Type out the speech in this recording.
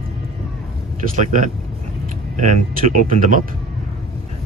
Just like that. And to open them up.